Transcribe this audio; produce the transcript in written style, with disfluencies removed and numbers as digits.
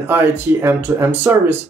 IoT M2M service.